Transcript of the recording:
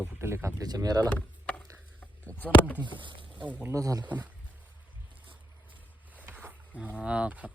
फुटले काकडीच्या मेराला. तर चला ना, ते ओलं झालं का ना. हा.